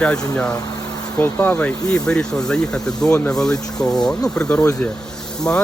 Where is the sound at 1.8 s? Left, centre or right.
Centre.